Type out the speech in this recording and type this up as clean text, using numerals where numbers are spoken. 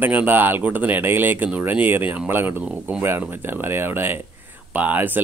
കണ്ട ആൾക്കൂട്ടത്തിനിടയിലേക്ക് നുഴഞ്ഞു കയറി നമ്മളങ്ങോട്ട് നോക്കുമ്പോഴാണ് മച്ചാൻ പറയാ അവിടെ പാഴ്സൽ.